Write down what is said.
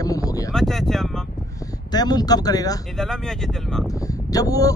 हो गया। मतى يتيمم؟ तयम्मुम कब करेगा? إذا لم يجد الماء. जब वो